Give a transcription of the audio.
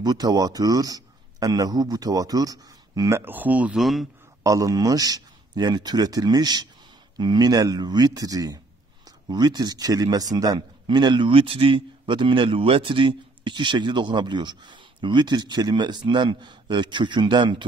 Bu tevatür, ennehu bu tevatür me'huzun alınmış, yani türetilmiş minel vitri, vitr kelimesinden, minel vitri ve de minel vetri iki şekilde okunabiliyor. Vitr kelimesinden kökünden.